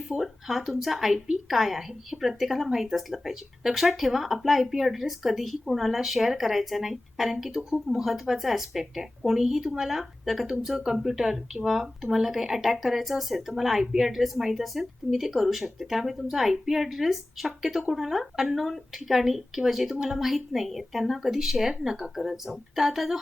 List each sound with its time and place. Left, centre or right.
0.1 s a woman's voice: centre